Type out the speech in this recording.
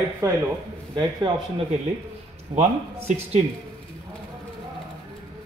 Direct fry ఆప్షన్లోకి వెళ్ళి 116.